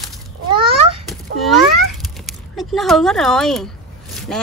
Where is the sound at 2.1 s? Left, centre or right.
Centre.